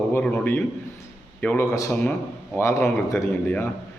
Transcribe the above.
ஒவ்வொரு நொடியும் எவ்வளோ கஷ்டம்னு வாழ்கிறவங்களுக்கு தெரியும் இல்லையா?